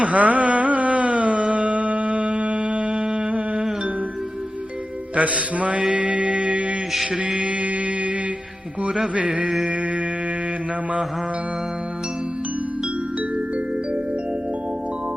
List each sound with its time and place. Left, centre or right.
0.0 s carnatic music: right
5.1 s a man's voice: right
5.9 s music: right
6.9 s mantra: centre
7.2 s mantra: right
9.1 s a man's voice: right